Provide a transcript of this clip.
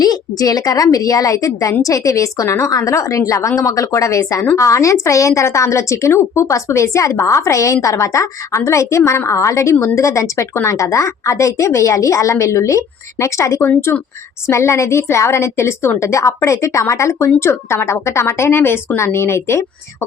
జీలకర్ర, మిరియాలు అయితే దంచి అయితే వేసుకున్నాను. అందులో 2 లవంగ మొగ్గలు కూడా వేసాను. ఆనియన్స్ ఫ్రై అయిన తర్వాత అందులో చికెన్, ఉప్పు, పసుపు వేసి అది బాగా ఫ్రై అయిన తర్వాత అందులో అయితే మనం ఆల్రెడీ ముందుగా దంచి పెట్టుకున్నాం కదా, అదైతే వేయాలి, అల్లం వెల్లుల్లి. నెక్స్ట్ అది కొంచెం స్మెల్ అనేది, ఫ్లేవర్ అనేది తెలుస్తూ ఉంటుంది. అప్పుడైతే టమాటాలు కొంచెం ఒక టమాటానే వేసుకున్నాను నేనైతే.